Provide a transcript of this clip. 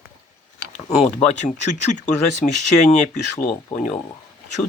От, бачимо, чуть-чуть уже сміщення пішло по ньому.